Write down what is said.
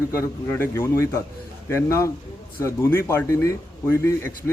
कडेन घेवन वयतात तेन्ना दोनूय पार्टींनी पयलीं एक्सप्लेन.